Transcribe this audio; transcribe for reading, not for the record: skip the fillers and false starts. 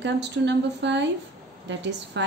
Comes to number 5, that is 5.